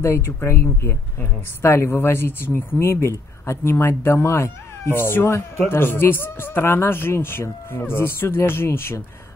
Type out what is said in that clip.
Эти украинки стали вывозить из них мебель, отнимать дома, и все. Вот так даже? Здесь страна женщин, Ну да. Здесь все для женщин.